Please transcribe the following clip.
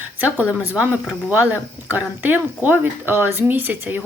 Це коли ми з вами перебували карантин, ковід, з місяця його.